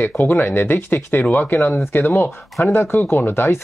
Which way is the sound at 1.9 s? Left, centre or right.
Left.